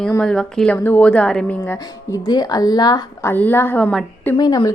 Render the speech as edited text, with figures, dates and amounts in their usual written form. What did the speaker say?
நிஅமல் வக்கீலை வந்து ஓத ஆரம்பிங்க. இது அல்லாஹ்வை மட்டுமே நம்மளுக்கு.